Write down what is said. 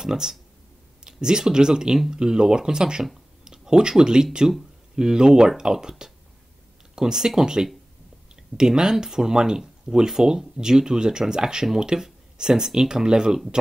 This would result in lower consumption, which would lead to lower output. Consequently, demand for money will fall due to the transaction motive, since income level